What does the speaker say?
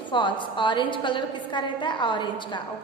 False. Orange colour किसका रहता है? ऑरेंज का।